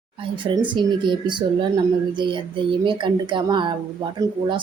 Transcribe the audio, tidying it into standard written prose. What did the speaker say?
Hi friends, இன்றைக்கி எபிசோடில் நம்ம விஜய் எதையுமே கண்டுக்காமல் அவர் பாட்டுன்னு கூலாக.